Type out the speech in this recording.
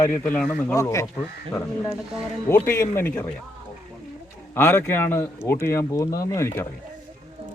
കാര്യത്തിലാണ് നിങ്ങൾ ഉറപ്പ് തരേണ്ടത്. വോട്ട് ചെയ്യുമെന്ന് എനിക്കറിയാം. ആരൊക്കെയാണ് വോട്ട് ചെയ്യാൻ പോകുന്നതെന്നും എനിക്കറിയാം.